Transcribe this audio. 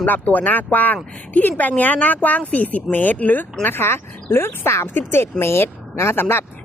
ำหรับตัวหน้ากว้าง ที่ดินแปลงนี้หน้ากว้าง 40 เมตร ลึกนะคะ ลึก 37 เมตรนะคะสำหรับ